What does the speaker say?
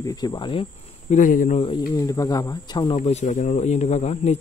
ဖြစ်ပါတယ်။ပြီးလို့ရှိရင်ကျွန်တော်တို့အရင်တစ်ပတ်ကပါ6နောက်ပိတ်ဆိုတော့ကျွန်တော်တို့အရင်တစ်ပတ်က2